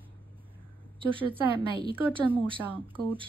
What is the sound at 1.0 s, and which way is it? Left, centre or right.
A woman's voice, centre.